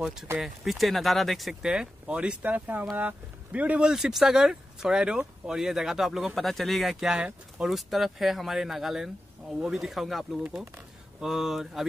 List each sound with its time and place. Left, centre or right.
0.0 s speech: centre
3.9 s speech: centre